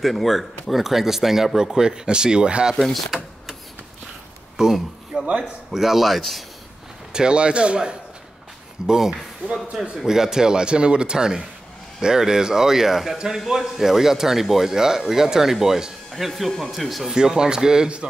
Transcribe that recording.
Didn't work. We're going to crank this thing up real quick and see what happens. Boom. You got lights? We got lights. Tail lights? Tail lights. Boom. What about the turn signal? We got tail lights. Hit me with a turny. There it is. Oh yeah. You got turny boys? Yeah, we got turny boys. Yeah, we got turny boys. I hear the fuel pump too. So fuel pump's good.